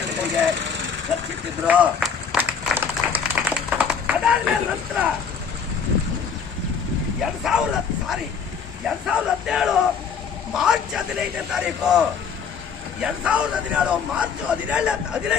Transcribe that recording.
ಕಲ್ಸಿಟ್ಟಿದ್ರು. ಅದಾದ್ಮೇಲೆ ನಂತರ 2000, ಸಾರಿ, 2017 ಮಾರ್ಚ್ 15ನೇ ತಾರೀಕು, 2017 ಮಾರ್ಚ್ 17.